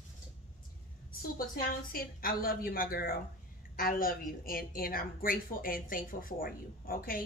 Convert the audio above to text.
Super talented. I love you, my girl. I love you, and I'm grateful and thankful for you. Okay?